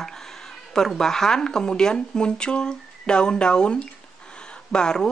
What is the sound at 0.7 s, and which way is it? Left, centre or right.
Speech, centre.